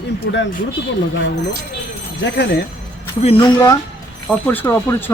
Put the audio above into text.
Important গুরুত্বপূর্ণ জায়গাগুলো, যেখানে খুবই নোংরা, অপরিষ্কার, অপরিচ্ছন্ন।